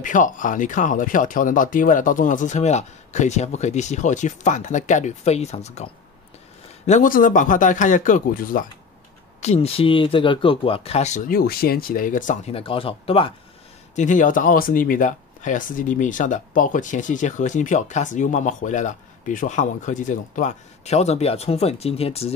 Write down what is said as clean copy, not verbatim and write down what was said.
票啊，你看好的票调整到低位了，到重要支撑位了，可以潜伏，可以低吸，后期反弹的概率非常之高。人工智能板块，大家看一下个股就知道，近期这个个股啊开始又掀起了一个涨停的高潮，对吧？今天有涨20厘米的，还有十几厘米以上的，包括前期一些核心票开始又慢慢回来了，比如说汉王科技这种，对吧？调整比较充分，今天直接。